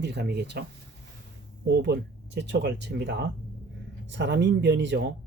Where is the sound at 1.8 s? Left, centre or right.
Right.